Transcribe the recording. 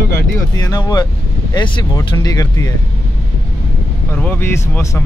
गाड़ी होती है ना वो ऐसी बहुत ठंडी करती है, और वो भी इस मौसम।